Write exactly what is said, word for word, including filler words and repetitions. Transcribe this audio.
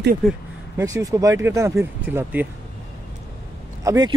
फिर मैक्सी उसको बाइट करता है ना, फिर चिल्लाती है। अब ये क्यों?